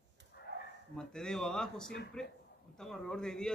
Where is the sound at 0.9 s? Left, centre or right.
Centre.